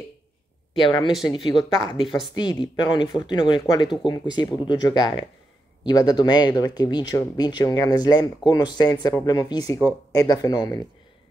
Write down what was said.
Ti avrà messo in difficoltà, dei fastidi, però un infortunio con il quale tu comunque sei potuto giocare. Gli va dato merito perché vincere un grande slam con o senza problema fisico è da fenomeni.